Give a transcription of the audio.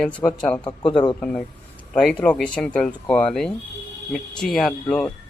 Sales కూడా చాలా తక్కువ జరుగుతున్నాయి. రైతులు ఒక విషయం తెలుసుకోవాలి, మిర్చి యార్డ్లో.